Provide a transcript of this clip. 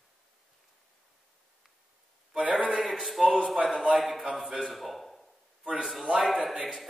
But everything exposed by the light becomes visible, for it is the light that makes